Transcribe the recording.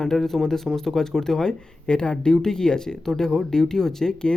আন্ডারে তোমাদের সমস্ত কাজ করতে হয়। এটা ডিউটি কী আছে? তো দেখো, ডিউটি হচ্ছে কে।